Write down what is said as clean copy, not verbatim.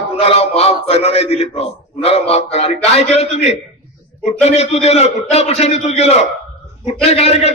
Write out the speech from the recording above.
कुणाला माफ करणार नाही दिलीपराव, कुणाला माफ करा. आणि काय केलं तुम्ही? कुठलं नेतृत्व दिलं? कुठल्या पक्षाने नेतृत्व केलं? कुठल्या कार्यकर्ते?